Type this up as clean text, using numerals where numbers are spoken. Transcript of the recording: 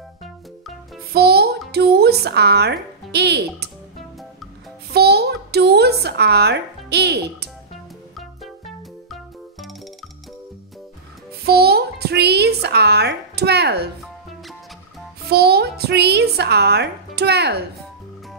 4 twos are 8. 4 twos are 8. 4 threes are 12. 4 threes are 12.